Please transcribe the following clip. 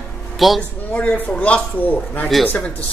This memorial for last war, 1973.